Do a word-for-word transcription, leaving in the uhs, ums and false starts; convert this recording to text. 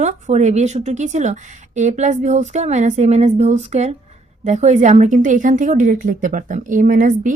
Four A B এর সূত্র কী ছিল? A plus B whole square minus A minus B whole square. দেখো, এই যে আমরা কিন্তু এখান থেকেও ডিরেক্ট লিখতে পারতাম এ মাইনাস বি।